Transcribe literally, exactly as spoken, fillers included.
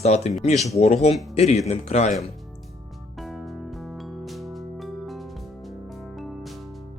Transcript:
Стати між ворогом і рідним краєм.